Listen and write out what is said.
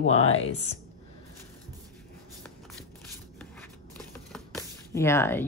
Y's. Yeah,